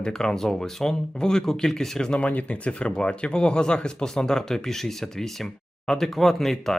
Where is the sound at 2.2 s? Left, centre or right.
Left.